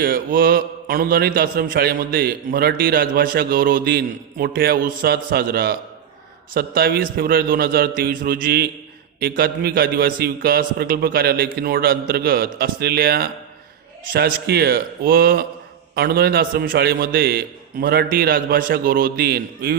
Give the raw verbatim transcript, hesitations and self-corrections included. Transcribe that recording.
व अनुदानित आश्रमशाळेमध्ये मराठी राजभाषा गौरव दिन मोठ्या उत्साहात साजरा. सत्तावीस फेब्रुवारी दोन हजार तेवीस रोजी एकात्मिक आदिवासी विकास प्रकल्प कार्यालय किनवट अंतर्गत असलेल्या शासकीय व अनुदानित आश्रमशाळेमध्ये मराठी राजभाषा गौरव दिन विविध.